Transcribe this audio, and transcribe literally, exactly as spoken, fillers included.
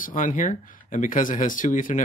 On here, and because it has two Ethernet